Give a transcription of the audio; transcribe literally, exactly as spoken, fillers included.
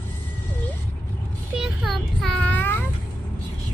พี่คอมครับ